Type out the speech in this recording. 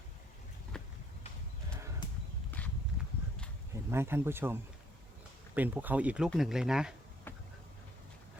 เห็นไหมท่านผู้ชม เป็นภูเขาอีกลูกหนึ่งเลยนะ